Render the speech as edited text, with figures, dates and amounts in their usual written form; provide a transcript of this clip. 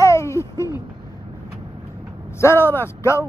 Hey! Settle, let's go.